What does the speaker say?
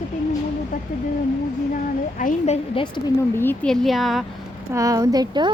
Bin ಮೂಲು ಬತ್ತುದು ಮೂಜಿ ನಾಲ್ ಐನ್ ಡಸ್ಟ್ ಬಿನ್ ಉಂಡು ಈತ್ ಎಲ್ಯ ಉಂದೆಟ್.